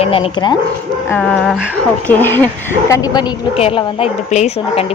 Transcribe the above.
நினைக்கிறேன். ஓகே, கண்டிப்பாக நீங்களும் கேரளா வந்தால் இந்த பிளேஸ் வந்து கண்டிப்பாக.